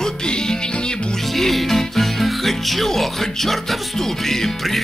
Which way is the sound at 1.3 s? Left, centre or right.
Centre.